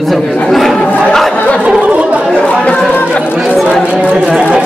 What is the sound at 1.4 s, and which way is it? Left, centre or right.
Speech, left.